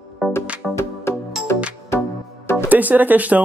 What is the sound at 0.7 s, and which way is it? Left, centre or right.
Music, left.